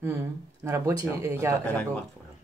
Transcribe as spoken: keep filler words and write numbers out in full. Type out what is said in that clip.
М. На работе э, я, Ja, hat da keiner я был gemacht vorher.